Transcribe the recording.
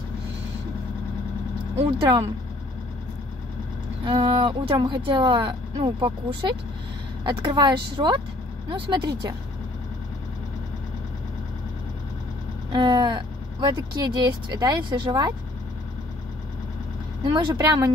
Утром хотела, ну, покушать. Открываешь рот. Ну, смотрите. Вот такие действия, да, если жевать. Ну, мы же прямо